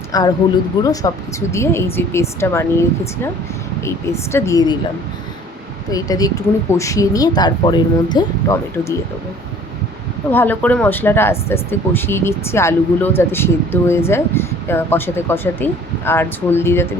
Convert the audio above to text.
আর হলুদ গুঁড়ো সব কিছু দিয়ে এই যে পেস্টটা বানিয়ে রেখেছিলাম, এই পেস্টটা দিয়ে দিলাম। তো এটা দিয়ে একটুখানি কষিয়ে নিয়ে তারপর এর মধ্যে টমেটো দিয়ে দেবো। তো ভালো করে মশলাটা আস্তে আস্তে কষিয়ে নিচ্ছি, আলুগুলো যাতে সেদ্ধ হয়ে যায় কষাতে কষাতেই, আর ঝোল দিয়ে যাতে।